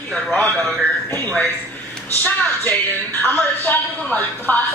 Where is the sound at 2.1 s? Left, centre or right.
Left.